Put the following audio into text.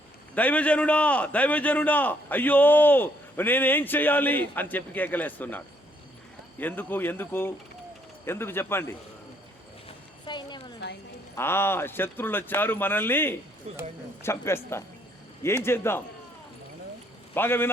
దైవజనుడా, దైవజనుడా, అయ్యో నేనేం చేయాలి అని చెప్పి కేకలేస్తున్నాడు. ఎందుకు ఎందుకు ఎందుకు చెప్పండి? శత్రువులు వచ్చారు, మనల్ని చంపేస్తారు, ఏం చేద్దాం? బాగా వినాలి.